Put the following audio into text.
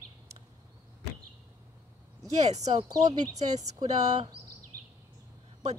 Yeah, so COVID test coulda, but